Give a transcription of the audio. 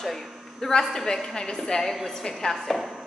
Show you. The rest of it, can I just say, was fantastic.